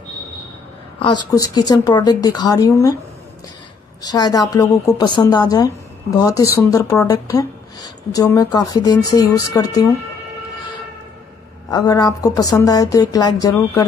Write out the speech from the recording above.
आज कुछ kitchen product दिखा रही हूँ मैं, शायद आप लोगों को पसंद आ जाए। बहुत ही सुंदर प्रोडक्ट है जो मैं काफ़ी दिन से यूज़ करती हूँ। अगर आपको पसंद आए तो एक लाइक ज़रूर करें।